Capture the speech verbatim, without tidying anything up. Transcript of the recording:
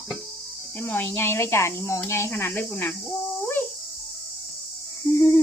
ใส่หม้อใหญ่ๆเลยจ้านี่หม้อใหญ่ขนาดเลยปุ่นนะโอ้ย